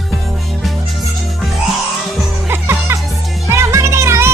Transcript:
Menos mal que te grabé.